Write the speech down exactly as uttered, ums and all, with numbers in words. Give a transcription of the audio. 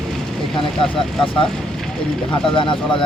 এখানে কাঁচা কাঁচা, এদিকে হাঁটা যায় না, চলা যায়।